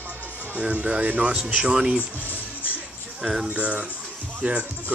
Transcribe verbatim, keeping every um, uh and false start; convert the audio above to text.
And uh, they're nice and shiny, and uh, yeah.